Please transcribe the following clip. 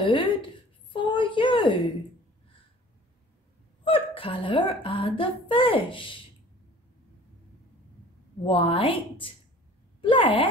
For you. What colour are the fish? White, black.